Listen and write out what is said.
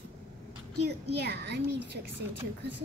Yeah, I mean fixing too, because.